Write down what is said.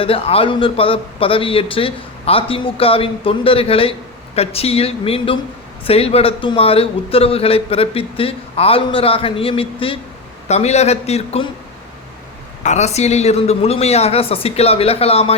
ஆளுநர் பதவியேற்று அதிமுகவின் தொண்டர்களை கட்சியில் மீண்டும் செயல்படுத்துமாறு உத்தரவுகளை பிறப்பித்து ஆளுநராக நியமித்து தமிழகத்திற்கும் அரசியலில் இருந்து முழுமையாக சசிகலா விலகலாமா?